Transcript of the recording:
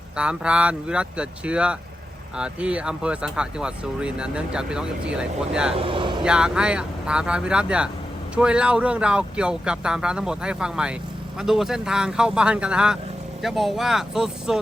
ทหารพรานวิรัตเกิดเชื้อ ที่อำเภอสังขะจังหวัดสุรินทร์นะเนื่องจากพี่น้อง FC หลายคนเนี่ยอยากให้ทหารพรานวิรัตเนี่ยช่วยเล่าเรื่องราวเกี่ยวกับทหารพรานทั้งหมดให้ฟังใหม่ มาดูเส้นทางเข้าบ้านกันนะฮะจะบอกว่าสุด